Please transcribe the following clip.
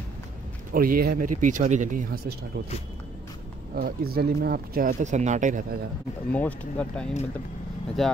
और ये है मेरी पीछे वाली गली, यहाँ से स्टार्ट होती है। इस गली में आप ज़्यादातर सन्नाटा ही रहता है ज़्यादा, most of the time, मतलब।